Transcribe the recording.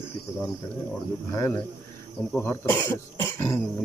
प्रदान करें और जो घायल हैं उनको हर तरह से।